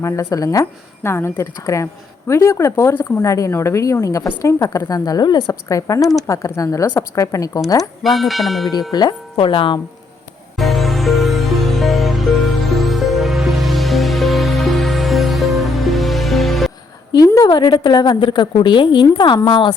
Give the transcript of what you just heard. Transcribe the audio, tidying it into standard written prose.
கமெண்டில் சொல்லுங்கள், நானும் தெரிஞ்சுக்கிறேன். வீடியோக்குள்ளே போகிறதுக்கு முன்னாடி என்னோடய வீடியோ நீங்கள் ஃபஸ்ட் டைம் பார்க்குறதா இருந்தாலும் இல்லை சப்ஸ்கிரைப் பண்ணாமல் பார்க்குறதா இருந்தாலும் சப்ஸ்கிரைப் பண்ணிக்கோங்க. வாங்க இப்போ நம்ம வீடியோக்குள்ளே போகலாம். இந்த வருடத்தில் வந்திருக்கக்கூடிய இந்த அமாவாசை.